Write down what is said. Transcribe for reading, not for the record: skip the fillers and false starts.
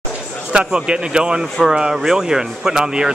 Let's talk about getting it going for Real here and putting on the air.